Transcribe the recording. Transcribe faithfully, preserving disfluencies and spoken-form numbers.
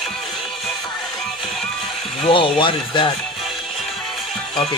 Whoa, what is that? Okay.